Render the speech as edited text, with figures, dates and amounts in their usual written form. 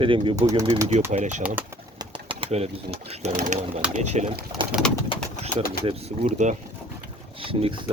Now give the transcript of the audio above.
Dediğim gibi bugün bir video paylaşalım. Şöyle bizim kuşların yanından geçelim. Kuşlarımız hepsi burada. Şimdi size